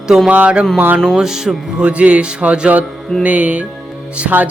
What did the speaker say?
তোমার মানস ভোজে সযত্নে।